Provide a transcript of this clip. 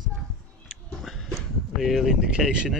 The early indication